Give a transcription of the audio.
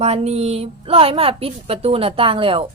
บาดนี้ลอยมาปิดประตูหน้าต่างแล้ว